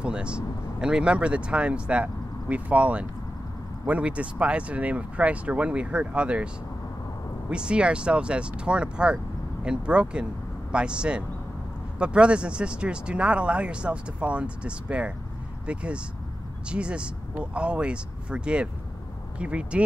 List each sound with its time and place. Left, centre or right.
0.0 s speech: centre